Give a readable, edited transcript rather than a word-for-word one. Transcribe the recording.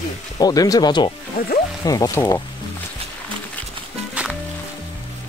어, 냄새 맞아. 맞아? 응, 맡아봐봐.